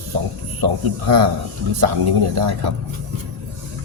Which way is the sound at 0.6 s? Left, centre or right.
Right.